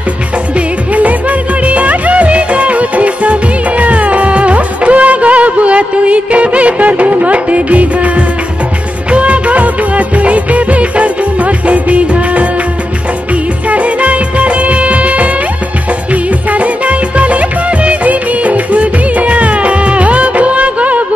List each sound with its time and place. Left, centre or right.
1.6 s music: right
9.1 s music of bollywood: right
13.7 s music of bollywood: right
16.1 s music: right